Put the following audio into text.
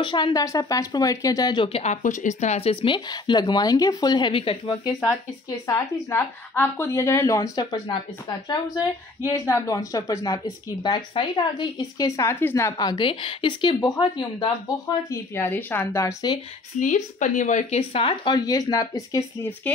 शानदार सा patch provide किया जाए जो कि आप कुछ इस तरह से इसमें लगवाएंगे full heavy cutwork के साथ। इसके साथ ही जनाब आपको दिया जाए लॉन्ग स्टफ पर जनाब इसका ट्राउजर, ये जनाब लॉन्ग स्टफ पर जनाब इसकी बैक साइड आ गई। इसके साथ ही जनाब आ गए इसके बहुत ही उम्दा बहुत ही प्यारे शानदार से स्लीव्स पन्नी वर्क के साथ और ये जनाब इसके स्लीव्स के।